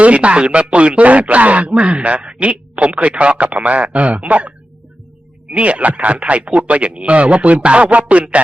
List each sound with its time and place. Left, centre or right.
0.0 s speech: right